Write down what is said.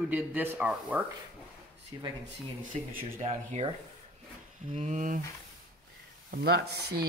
Who did this artwork? See if I can see any signatures down here. I'm not seeing.